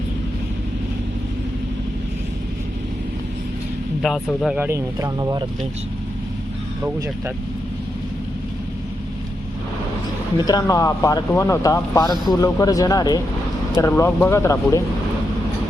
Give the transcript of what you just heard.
10-14 गाडी आहे मित्रांनो, भारत बेंच बघू शकतात. मित्रांनो, हा पार्ट 1 होता, पार्ट 2 लवकरच येणार आहे, तर ब्लॉग बघत राहा पुढे.